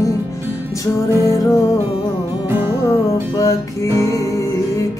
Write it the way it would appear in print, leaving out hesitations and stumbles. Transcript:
ঝড়ের পাখি।